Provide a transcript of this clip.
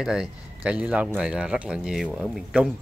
Đây, cây lý lông này là rất là nhiều ở miền Trung.